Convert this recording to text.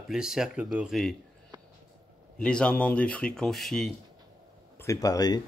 Les cercles beurrés, les amandes et fruits confits préparés.